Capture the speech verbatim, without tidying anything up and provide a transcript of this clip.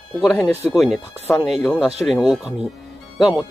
ここら辺ですごいね、たくさんね、いろんな種類の狼がモ